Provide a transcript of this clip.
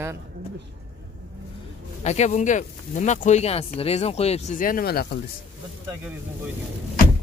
Aka, bunga nima qo'ygansiz? Rezin qo'yibsiz ya nimalar qildingiz? Bittaga rezin qo'ygan.